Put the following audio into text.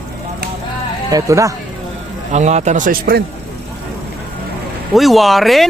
Eto na. Angatan na sa sprint. Uy, Warren!